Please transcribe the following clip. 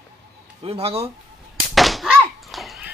তুমি ভাঙো। হ্যাঁ।